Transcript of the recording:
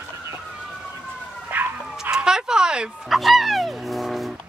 High five! Okay!